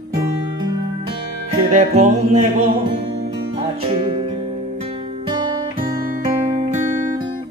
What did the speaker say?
그대 보내고 아주.